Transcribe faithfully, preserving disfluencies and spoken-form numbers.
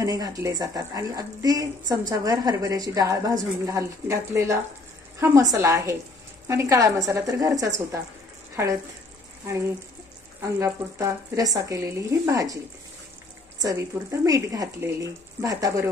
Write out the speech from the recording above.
धने घातले जातात आणि अगदी चमचाभर हरभऱ्याची डाळ भाजून घाल घातलेला हा मसाला आहे. आणि काळा मसाला तर घरचाच होता. हळद आणि अंगापुरता रसा केलेली ही भाजी, चवीपुरतं मीठ घातलेली, भाताबरोबर.